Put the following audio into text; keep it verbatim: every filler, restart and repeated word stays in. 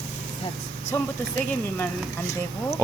자, 처음부터 세게 밀면 안 되고.